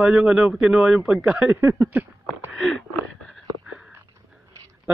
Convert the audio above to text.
Yung ano, kinuha yung pagkain.